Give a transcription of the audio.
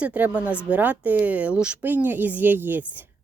Треба назбирати лушпиння із яєць.